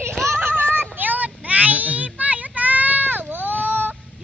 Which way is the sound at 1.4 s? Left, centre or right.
Right.